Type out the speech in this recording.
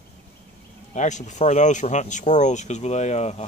I actually prefer those for hunting squirrels because with a